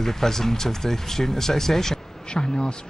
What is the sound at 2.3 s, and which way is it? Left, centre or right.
Speech, left.